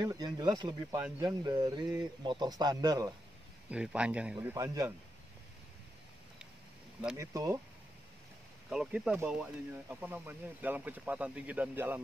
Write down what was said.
Yang jelas lebih panjang dari motor standar lah. Lebih panjang ya. Lebih panjang. Dan itu kalau kita bawanya apa namanya dalam kecepatan tinggi dan jalan.